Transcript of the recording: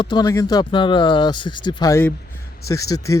বর্তমানে কিন্তু আপনার 65, 63।